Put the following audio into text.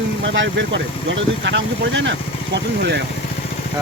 মানে বাইরে বের করে, জলটা যদি কাটা অংশ পড়ে যায় না, পচন ধরে যায়।